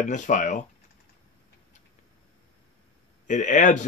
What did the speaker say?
In this file, it adds